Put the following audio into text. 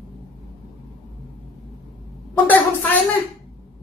ប៉ុន្តែហ៊ុនសែនណា។